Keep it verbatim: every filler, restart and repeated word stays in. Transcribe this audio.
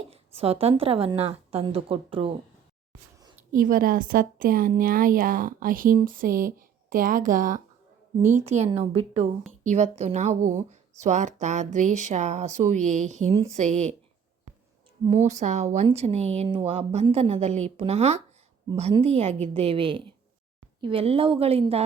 ಸ್ವಾತಂತ್ರ್ಯವನ್ನು ತಂದುಕೊಟ್ರು. ಇವರ ಸತ್ಯ, ನ್ಯಾಯ, ಅಹಿಂಸೆ, ತ್ಯಾಗ ನೀತಿಯನ್ನು ಬಿಟ್ಟು ಇವತ್ತು ನಾವು ಸ್ವಾರ್ಥ, ದ್ವೇಷ, ಅಸೂಯೆ, ಹಿಂಸೆ, ಮೋಸ, ವಂಚನೆ ಎನ್ನುವ ಬಂಧನದಲ್ಲಿ ಪುನಃ ಬಂದಿಯಾಗಿದ್ದೇವೆ. ಇವೆಲ್ಲವುಗಳಿಂದ.